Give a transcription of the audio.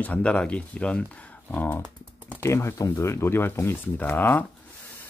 전달하기 이런 게임 활동들, 놀이 활동이 있습니다.